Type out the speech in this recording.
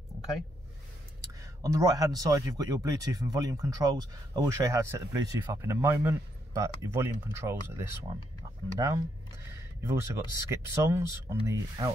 Okay. On the right hand side, you've got your Bluetooth and volume controls. I will show you how to set the Bluetooth up in a moment, but your volume controls are this one, up and down. You've also got skip songs on the